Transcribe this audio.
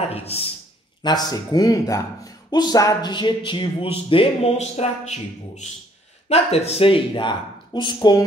Na segunda, os adjetivos demonstrativos. Na terceira, os